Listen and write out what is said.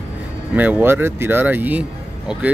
Me voy a retirar allí, ok.